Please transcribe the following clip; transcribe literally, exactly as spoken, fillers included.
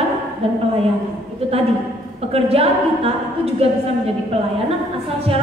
Dan pelayanan. Itu tadi, pekerjaan kita itu juga bisa menjadi pelayanan asal syarat.